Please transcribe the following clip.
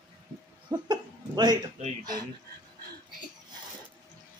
Wait. No, you didn't.